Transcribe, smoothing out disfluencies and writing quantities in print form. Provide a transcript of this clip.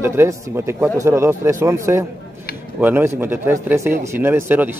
3 5402 311 o al 953 13 19 018.